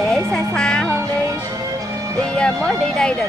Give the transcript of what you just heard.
Để xa xa hơn đi. Đi mới đi đây rồi.